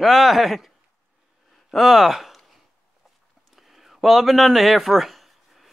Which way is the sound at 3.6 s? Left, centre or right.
Centre.